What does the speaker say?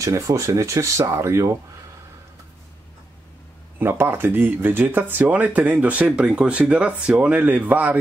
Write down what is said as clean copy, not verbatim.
Ce ne fosse necessario una parte di vegetazione, tenendo sempre in considerazione le varie